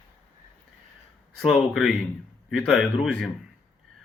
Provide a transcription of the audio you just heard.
Слава Україні! Вітаю, друзі!